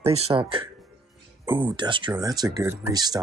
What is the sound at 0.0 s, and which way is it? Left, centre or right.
Speech, centre.